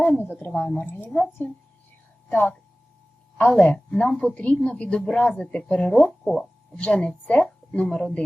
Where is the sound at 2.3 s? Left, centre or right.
Left.